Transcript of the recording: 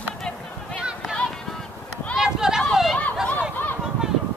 Let's go, let's go, let's go.